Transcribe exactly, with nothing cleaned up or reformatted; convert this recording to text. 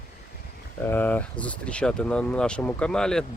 е, зустрічати на нашому каналі.